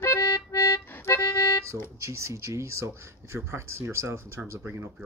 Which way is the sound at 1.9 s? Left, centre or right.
Right.